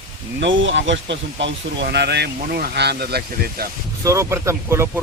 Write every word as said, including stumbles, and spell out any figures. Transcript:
नऊ ऑगस्ट पासून पाऊस सुरू होणार आहे, म्हणून हा अंदाज लक्षात घ्यायचा. सर्वप्रथम कोल्हापूर.